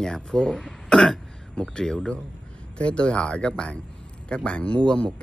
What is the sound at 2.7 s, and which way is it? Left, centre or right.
Speech, left.